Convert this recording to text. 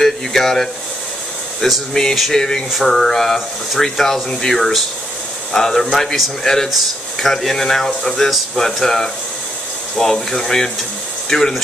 You got it. This is me shaving for the 3,000 viewers. There might be some edits cut in and out of this, but well, because I'm going to do it in the